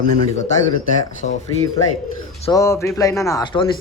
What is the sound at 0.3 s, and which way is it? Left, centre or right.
Speech, centre.